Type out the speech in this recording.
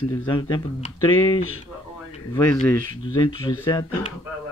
Utilizando o tempo 3 vezes 207.